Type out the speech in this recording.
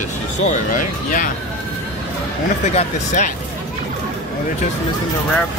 You saw it, right? Yeah. I wonder if they got the set. Oh, they're just missing the rare.